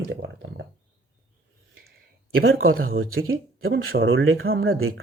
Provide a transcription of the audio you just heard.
নিতে পারো তোমরা। এবার কথা হচ্ছে কি, যেমন সরলরেখা আমরা।